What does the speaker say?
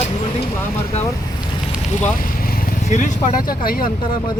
भिवंडी महामार्गावर उभा शिरीषपाड्याच्या काही अंतरामध्ये.